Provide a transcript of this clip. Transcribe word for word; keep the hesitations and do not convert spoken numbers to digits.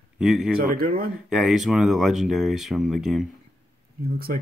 He, he's Is that a good one? Yeah, he's one of the legendaries from the game. He looks like